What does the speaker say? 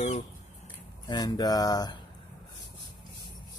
And